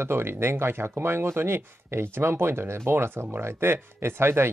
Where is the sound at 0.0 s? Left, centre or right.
Right.